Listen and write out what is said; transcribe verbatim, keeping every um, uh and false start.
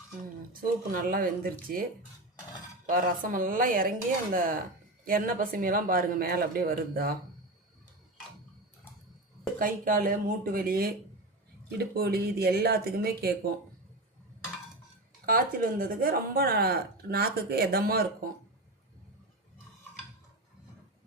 Soup நல்லா வெந்துருச்சு. இப்போ ரசமெல்லாம் இறங்கி அந்த எண்ணெய் பசுமையெல்லாம் பாருங்கள், மேலே அப்படியே வருதா. கை கால் மூட்டு வலி, இடுப்பு வலி, இது எல்லாத்துக்குமே கேட்கும். காய்ச்சல் வந்ததுக்கு ரொம்ப நாக்குக்கு எதமாக இருக்கும்.